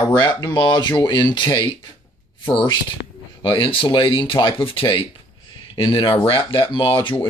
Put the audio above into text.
I wrap the module in tape first, insulating type of tape, and then I wrap that module.